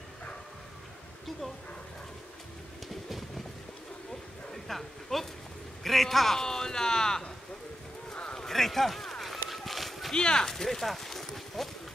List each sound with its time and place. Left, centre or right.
2.9 s train: centre
4.6 s a sound: centre
5.9 s a man's voice: centre
6.4 s speech: centre
8.1 s a sound: left
8.4 s run: centre
10.1 s speech: centre
10.5 s speech: centre